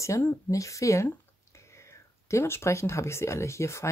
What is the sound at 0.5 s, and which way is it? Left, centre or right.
Speech, left.